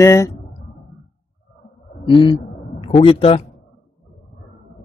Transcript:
네. 고기 있다.